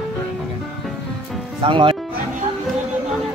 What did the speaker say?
200.